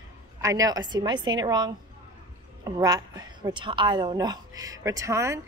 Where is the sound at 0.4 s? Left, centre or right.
Centre.